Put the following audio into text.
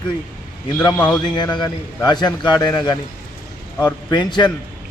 Indiramma housing అయినా కానీ, ration card అయినా కానీ, are pension.